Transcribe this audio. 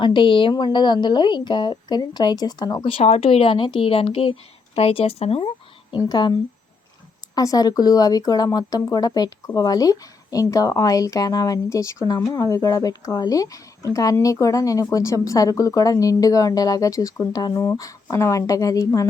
అంటే ఏం ఉండదు అందులో ఇంకా, కానీ ట్రై చేస్తాను. ఒక షార్ట్ వీడియో అనేది తీయడానికి ట్రై చేస్తాను. ఇంకా ఆ సరుకులు అవి కూడా మొత్తం కూడా పెట్టుకోవాలి. ఇంకా ఆయిల్ can అవన్నీ తెచ్చుకున్నాము, అవి కూడా పెట్టుకోవాలి. ఇంకా అన్నీ కూడా నేను కొంచెం సరుకులు కూడా నిండుగా ఉండేలాగా చూసుకుంటాను. మన వంటగది మన.